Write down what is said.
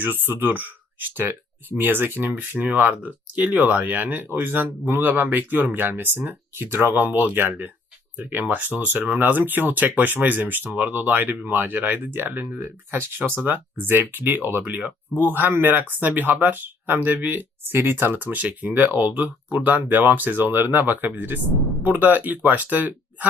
Jujutsu'dur, işte Miyazaki'nin bir filmi vardı. Geliyorlar yani. O yüzden bunu da ben bekliyorum gelmesini. Ki Dragon Ball geldi. Direkt en başta onu söylemem lazım ki onu tek başıma izlemiştim bu arada. O da ayrı bir maceraydı. Diğerlerinde de birkaç kişi olsa da zevkli olabiliyor. Bu hem meraklısına bir haber hem de bir seri tanıtımı şeklinde oldu. Buradan devam sezonlarına bakabiliriz. Burada ilk başta